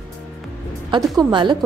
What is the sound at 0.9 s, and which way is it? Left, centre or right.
Speech, centre.